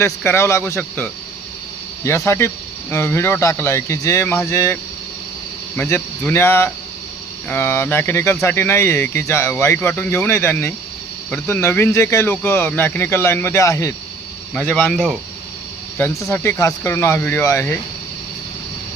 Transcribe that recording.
करावं लागू शकतं यासाठी व्हिडिओ टाकला आहे की जे माझे म्हणजे जुन्या मॅकॅनिकलसाठी नाही आहे की ज्या वाईट वाटून घेऊ नये त्यांनी, परंतु नवीन जे काही लोक मॅकॅनिकल लाईनमध्ये आहेत माझे बांधव, त्यांच्यासाठी खास करून हा व्हिडिओ आहे.